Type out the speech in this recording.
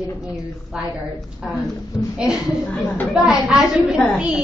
Didn't use laggards. But as you can see,